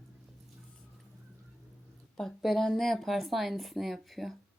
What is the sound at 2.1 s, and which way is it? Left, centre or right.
Speech, centre.